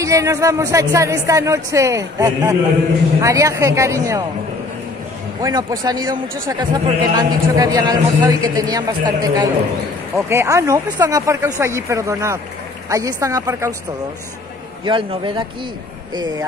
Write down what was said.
Nos vamos a echar esta noche. Mariaje, cariño. Bueno, pues han ido muchos a casa porque me han dicho que habían almorzado y que tenían bastante calor. ¿O qué? Ah, no, que están aparcados allí, perdonad. Allí están aparcados todos. Yo al no ver aquí.